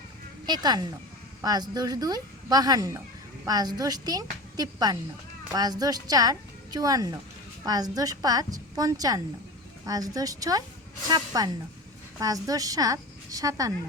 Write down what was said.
51, 5 10 2 52, 5 10 3 53, 5 10 4 54, 5 10 5 55, 5 10 6 56, 5 10 7 57।